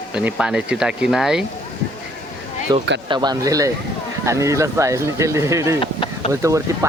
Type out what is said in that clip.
पण ही पाण्याची टाकी नाही, तो कट्टा बांधलेला आहे आणि हिला साहिलनी केली रेडी. बोलतो वरती.